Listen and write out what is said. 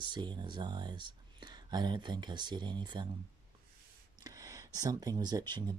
See in his eyes. I don't think I said anything. Something was itching.